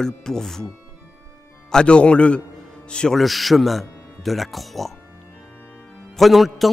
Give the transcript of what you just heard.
Pour vous. Adorons-le sur le chemin de la croix. Prenons le temps.